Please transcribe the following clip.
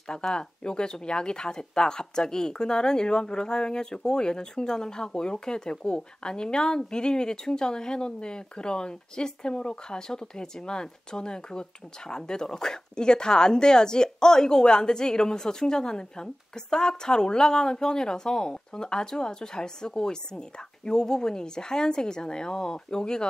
다가 요게 좀 약이 다 됐다 갑자기 그날은 일반뷰를 사용해주고 얘는 충전을 하고 이렇게 되고, 아니면 미리미리 충전을 해놓는 그런 시스템으로 가셔도 되지만 저는 그거 좀 잘 안 되더라고요. 이게 다 안 돼야지 이거 왜 안 되지? 이러면서 충전하는 편. 싹 잘 올라가는 편이라서 저는 아주 아주 잘 쓰고 있습니다. 이 부분이 이제 하얀색이잖아요. 여기가